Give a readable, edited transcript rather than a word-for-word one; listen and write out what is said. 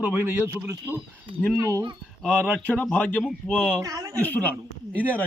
ప్రభువైన యేసుక్రీస్తు నిన్ను రక్షణ భాగ్యము ఇస్తున్నాడు. ఇదే.